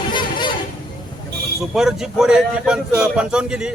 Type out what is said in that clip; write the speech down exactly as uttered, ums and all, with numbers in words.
Super जी four आहे ती पंच पंचावन्न गेली.